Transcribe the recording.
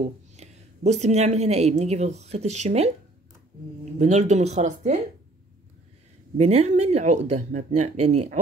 بص بنعمل هنا إيه، بنيجي في الخيط الشمال بنلضم الخرزتين، بنعمل عقده، ما بنعمل يعني.